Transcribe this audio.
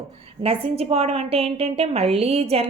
నశించిపోవడం అంటే ఏంటంటే మళ్ళీ జన్మ.